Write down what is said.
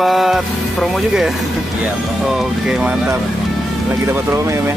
Promo juga ya? Iya, promo. Oke, mantap. Lagi dapat promo ya, Om ya.